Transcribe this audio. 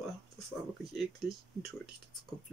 Das war wirklich eklig. Entschuldigt, jetzt kommt.